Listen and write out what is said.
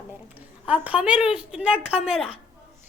Ha, kamera üstünden kamera.